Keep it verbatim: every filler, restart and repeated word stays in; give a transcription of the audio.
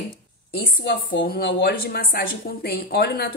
Em sua fórmula, o óleo de massagem contém óleo natural.